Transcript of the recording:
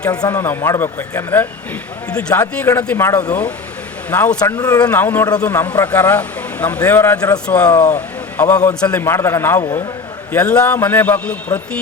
ಕೆಲಸನ ನಾವು ಮಾಡಬೇಕು. ಯಾಕೆಂದರೆ ಇದು ಜಾತಿ ಗಣತಿ ಮಾಡೋದು ನಾವು ಸಣ್ಣ ನಾವು ನೋಡಿರೋದು ನಮ್ಮ ಪ್ರಕಾರ ನಮ್ಮ ದೇವರಾಜರ ಅವಾಗ ಒಂದ್ಸಲ ಮಾಡಿದಾಗ ನಾವು ಎಲ್ಲ ಮನೆ ಬಾಗಿಲು ಪ್ರತಿ.